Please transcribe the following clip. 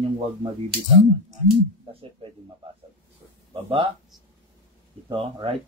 Yung huwag mabibitawan, ha? Kasi pwedeng mabasag. So, baba. Ito, right.